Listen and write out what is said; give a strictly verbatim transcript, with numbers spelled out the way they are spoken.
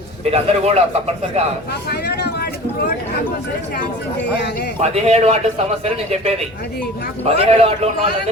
మీరందరూ కూడా తప్పనిసరిగా పదిహేడు వార్డు సమస్యలు నేను చెప్పేది. పదిహేడు వార్డులో ఉన్న వాళ్ళందరూ.